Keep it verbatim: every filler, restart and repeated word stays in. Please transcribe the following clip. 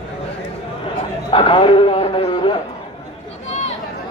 अखाड़े के बाहर मेरे।